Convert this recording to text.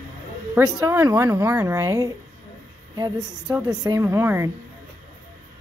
We're still on one horn, right? Yeah, this is still the same horn.